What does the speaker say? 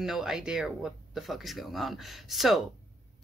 No idea what the fuck is going on. So.